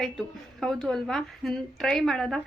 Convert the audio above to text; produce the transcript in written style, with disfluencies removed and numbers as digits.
ಆಯಿತು, ಹೌದು ಅಲ್ವಾ? ಟ್ರೈ ಮಾಡೋದ.